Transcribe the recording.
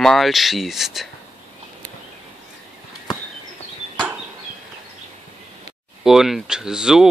Mal schießt. Und so.